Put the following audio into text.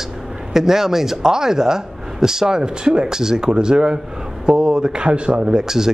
It now means either the sine of 2x is equal to 0 or the cosine of x is